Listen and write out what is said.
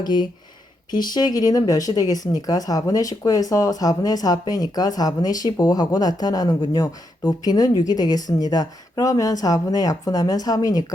BC의 길이는 몇이 되겠습니까? 4분의 19에서 4분의 4 빼니까 4분의 15 하고 나타나는군요. 높이는 6이 되겠습니다. 그러면 4분의 약분하면 3이니까.